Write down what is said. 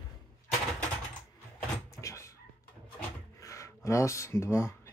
Сейчас. Раз, два.